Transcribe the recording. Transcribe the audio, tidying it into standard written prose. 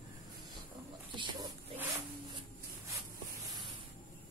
Di syuting.